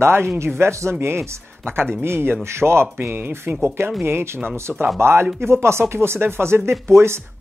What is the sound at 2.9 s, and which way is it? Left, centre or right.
Speech, right.